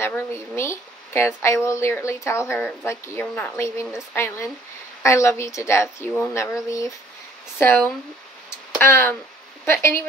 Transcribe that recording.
Never leave me, because I will literally tell her, like, you're not leaving this island. I love you to death. You will never leave. So, but anyway.